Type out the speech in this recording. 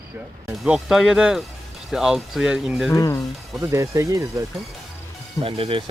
Bir Octavia'da işte 6'ya indirdik. O da DSG'ydi zaten. Ben de DS.